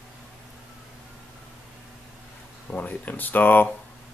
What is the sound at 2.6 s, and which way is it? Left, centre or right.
Speech, left.